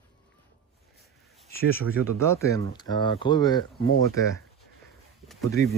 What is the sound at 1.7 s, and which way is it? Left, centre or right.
Speech, centre.